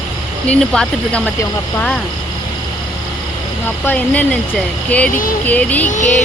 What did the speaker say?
நின்று பார்த்துட்டு இருக்கான் பாத்தியா உங்கள் அப்பா? உங்கள் அப்பா என்ன நினச்ச? கேடி கேடி.